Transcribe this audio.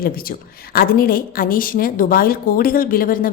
ലഭിച്ചു. അതിനിടെ അനീഷിന് ദുബായിൽ കോടികൾ വില വരുന്ന